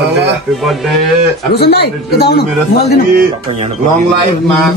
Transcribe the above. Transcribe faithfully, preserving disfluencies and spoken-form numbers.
Happy birthday. Roshan दाइ, यता आउनु, mobile दिनु। लङ लाइफमा।